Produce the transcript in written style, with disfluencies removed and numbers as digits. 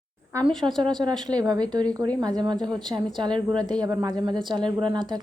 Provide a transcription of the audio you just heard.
আমি সচরাচর আসলে এভাবেই তৈরি করি। মাঝে মাঝে হচ্ছে আমি চালের গুঁড়া দিই, আবার মাঝে মাঝে চালের গুঁড়া না থাকলে।